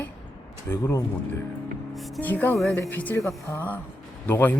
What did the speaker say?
왜 그러는 건데? 네가 왜 내 빚을 갚아? 너가 힘.